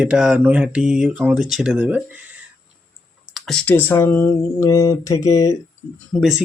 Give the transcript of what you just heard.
এটা নৈহাটি আমাদের ছেড়ে দেবে। স্টেশন থেকে বেশি।